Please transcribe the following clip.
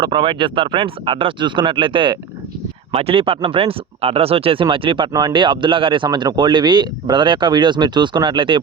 Provide చేస్తారు friends. Address చూసుకున్నట్లయితే Machilipatnam friends. Address వచ్చేసి మచిలీపట్నం అండి. అబ్దుల్లా గారికి సంబంధించిన కోళ్ళు ఇవి. బ్రదర్ యొక్క వీడియోస్ మీరు చూసుకున్నట్లయితే.